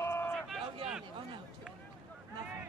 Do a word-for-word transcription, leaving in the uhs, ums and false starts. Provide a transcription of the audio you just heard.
Oh, yeah. Oh, no. Nothing.